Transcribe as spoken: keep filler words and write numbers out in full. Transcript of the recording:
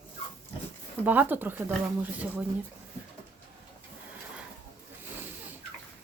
Багато трохи дала, може, сьогодні.